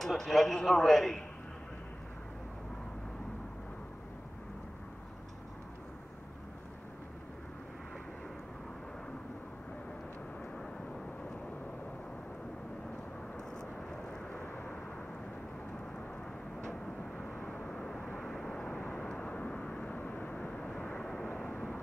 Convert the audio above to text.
The judges are ready.